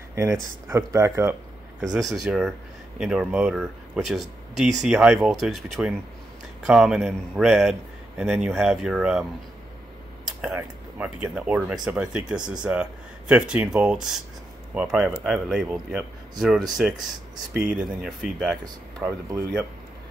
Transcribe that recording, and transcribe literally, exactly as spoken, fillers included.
And it's hooked back up because this is your indoor motor, which is D C high voltage between common and red, and then you have your, um, I might be getting the order mixed up. I think this is uh, fifteen volts. Well, I probably have it, I have it labeled. Yep, zero to six speed, and then your feedback is probably the blue. Yep.